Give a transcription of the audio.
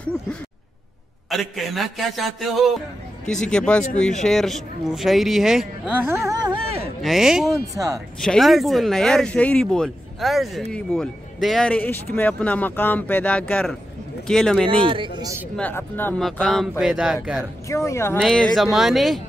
अरे कहना क्या चाहते हो? किसी के पास कोई शेर शायरी है? हाँ, है। कौन सा? शायरी बोलना यार, शायरी बोल, शायरी बोल। दयार इश्क में अपना मकाम पैदा कर, केलो में नहीं। इश्क में अपना मकाम पैदा कर। क्यों यहाँ नए जमाने।